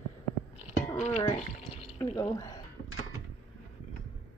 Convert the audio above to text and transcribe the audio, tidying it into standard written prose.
All right, here we go.